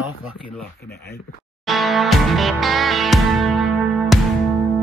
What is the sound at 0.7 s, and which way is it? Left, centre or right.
Speech, left.